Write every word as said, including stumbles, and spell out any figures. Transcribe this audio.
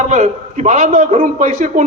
की बाळांनो, घरून पैसे कोण?